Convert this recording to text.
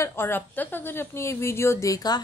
और अब तक अगर अपनी ये वीडियो देखा।